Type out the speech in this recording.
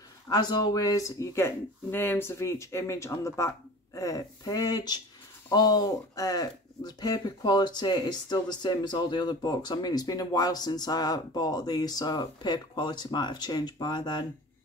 As always, you get names of each image on the back page. All the paper quality is still the same as all the other books. I mean, it's been a while since I bought these, so paper quality might have changed by then.